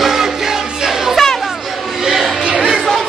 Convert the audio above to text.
Solo.